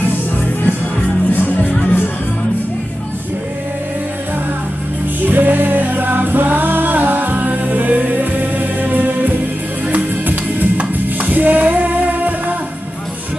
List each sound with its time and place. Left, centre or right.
1.3 s music: left
5.2 s music: right